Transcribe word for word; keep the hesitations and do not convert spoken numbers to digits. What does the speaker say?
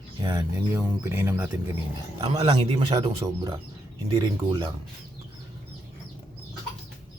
Yan, yan yung pinainom natin kanina. Tama lang, hindi masyadong sobra. Hindi rin kulang.